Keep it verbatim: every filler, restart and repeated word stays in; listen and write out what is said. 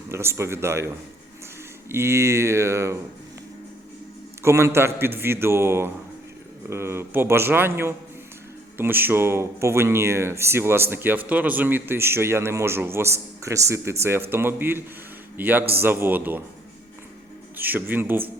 Розповідаю. І е, коментар під відео е, по бажанню, тому що повинні всі власники авто розуміти, що я не можу воскресити цей автомобіль як з заводу, щоб він був.